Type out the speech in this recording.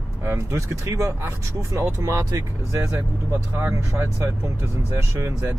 Durchs Getriebe, 8 Stufen Automatik, sehr, sehr gut übertragen. Schaltzeitpunkte sind sehr schön, sehr